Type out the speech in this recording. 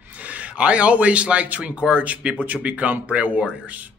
I always like to encourage people to become prayer warriors.